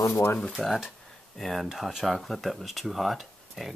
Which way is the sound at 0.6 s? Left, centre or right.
Centre.